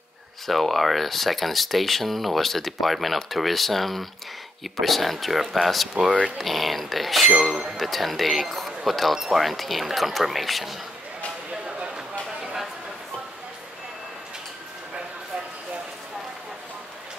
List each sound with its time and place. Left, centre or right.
0.5 s speech: centre
7.4 s speech: centre
7.7 s speech: centre
11.5 s a sound: right